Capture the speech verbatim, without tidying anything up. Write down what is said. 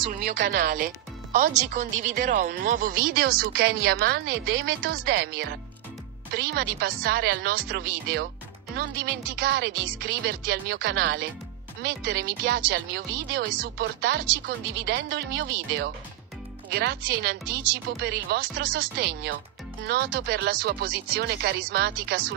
Sul mio canale. Oggi condividerò un nuovo video su Can Yaman e Demet Özdemir. Prima di passare al nostro video, non dimenticare di iscriverti al mio canale, mettere mi piace al mio video e supportarci condividendo il mio video. Grazie in anticipo per il vostro sostegno. Noto per la sua posizione carismatica sul